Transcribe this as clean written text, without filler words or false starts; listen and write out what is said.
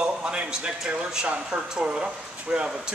Hello, my name is Nick Taylor, Shottenkirk Toyota. We have a